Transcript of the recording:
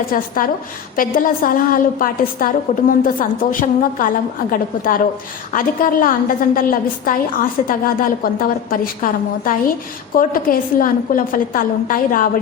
చేస్తారు. పెద్దల సలహాలు పాటిస్తారు. కుటుంబంతో సంతోషంగా కాలం గడుపుతారు. అధికారుల అండదండలు లభిస్తాయి. ఆస్తి తగాదాలు కొంతవరకు పరిష్కారం అవుతాయి. కోర్టు కేసులు అనుకూల ఫలితాలు ఉంటాయి. రాబడి.